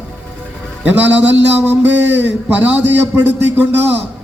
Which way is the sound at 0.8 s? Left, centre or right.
Right.